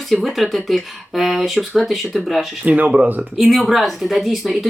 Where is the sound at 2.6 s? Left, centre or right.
Right.